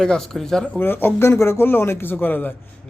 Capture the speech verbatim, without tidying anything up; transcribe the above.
কাজ করি, যার ওগুলো অজ্ঞান করে করলে অনেক কিছু করা যায়।